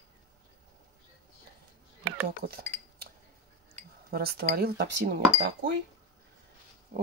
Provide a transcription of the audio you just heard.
Вот так вот растворил. Топсин у меня такой.